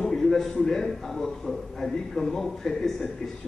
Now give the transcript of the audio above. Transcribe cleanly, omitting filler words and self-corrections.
Et je la soulève à votre avis, comment traiter cette question?